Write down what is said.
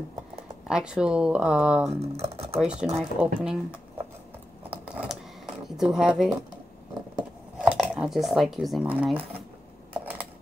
Actual oyster knife opening. I do have it. I just like using my knife.